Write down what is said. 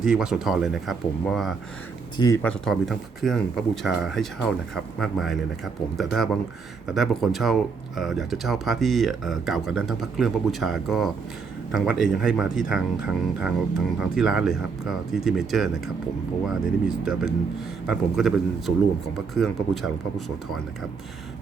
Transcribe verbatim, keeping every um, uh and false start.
ที่วัดโสธรเลยนะครับ ผมว่าที่วัดโสธรมีทั้งพระเครื่องพระบูชาให้เช่านะครับมากมายเลยนะครับ ผมแต่ถ้าบางแต่ถ้าบางคนเช่าเอ่ออยากจะเช่าพระที่เอ่อเก่ากว่านั้นทั้งพระเครื่องพระบูชาก็ ทางวัดเองยังให้มาที่ทางทางทางทางทางที่ร้านเลยครับก็ที่ที่เมเจอร์นะครับผมเพราะว่าในนี้มีจะเป็นร้านผมก็จะเป็นศูนย์รวมของพระเครื่องพระบูชาหลวงพ่อพุทธโสธรนะครับ